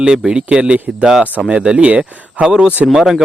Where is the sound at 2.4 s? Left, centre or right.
Centre.